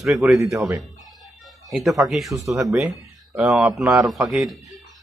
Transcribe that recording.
Spray করে দিতে হবে। এতে পাখি সুস্থ থাকবে। আপনার পাখির।